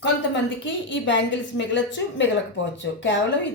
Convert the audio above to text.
కొంతమందికి ఈ బ్యాంగిల్స్ మిగలచ్చు, మిగలకపోవచ్చు. కేవలం.